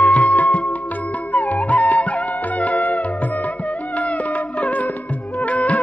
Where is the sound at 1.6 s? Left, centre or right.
Left.